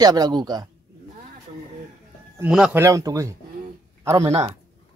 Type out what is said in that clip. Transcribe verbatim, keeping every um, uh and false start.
ᱛᱮᱭᱟᱜ ᱵᱮᱱ ᱟᱹᱜᱩ ᱠᱟᱜᱼᱟ? ᱢᱩᱱᱟ ᱠᱷᱚᱞᱟ ᱴᱩᱝᱨᱤ ᱟᱨᱚ ᱢᱮᱱᱟᱜᱼᱟ।